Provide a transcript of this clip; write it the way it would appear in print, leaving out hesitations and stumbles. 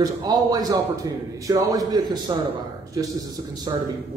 There's always opportunity. It should always be a concern of ours, just as it's a concern to be